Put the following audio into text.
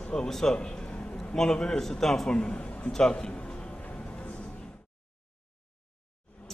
Oh, what's up? Come on over here. Sit down for a minute. Let me talk to you.